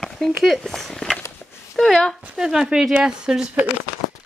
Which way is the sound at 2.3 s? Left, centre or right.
Centre.